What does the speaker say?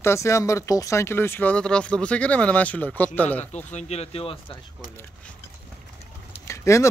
Bittasi ham bir 90 kilo, 100 kilo atrofida bo'lsa kerak, mana shular kattalar. 90 kilo tevasida shu qo'ylar. Endi.